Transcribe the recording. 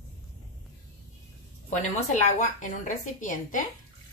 Ponemos el agua en un recipiente.